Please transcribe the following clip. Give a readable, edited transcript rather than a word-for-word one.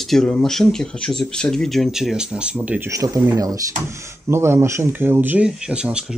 Тестирую машинки, хочу записать видео интересное. Смотрите, что поменялось. Новая машинка LG, сейчас я вам скажу.